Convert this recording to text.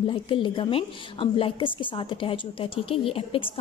Umbilical ligament umbilicus के साथ attach होता है, ठीक है। ये एपेक्स का।